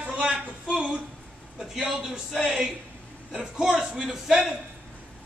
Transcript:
For lack of food, but the elders say that of course we'd have fed him.